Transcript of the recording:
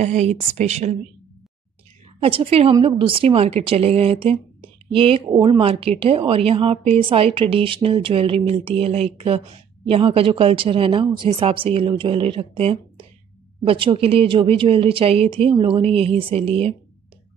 है ईद स्पेशल में। अच्छा, फिर हम लोग दूसरी मार्केट चले गए थे। ये एक ओल्ड मार्केट है और यहाँ पे सारी ट्रेडिशनल ज्वेलरी मिलती है। लाइक यहाँ का जो कल्चर है ना, उस हिसाब से ये लोग ज्वेलरी रखते हैं। बच्चों के लिए जो भी ज्वेलरी चाहिए थी हम लोगों ने यहीं से ली है।